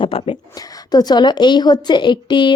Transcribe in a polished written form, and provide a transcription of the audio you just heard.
পাবে। তো চলো, এই হচ্ছে একটি।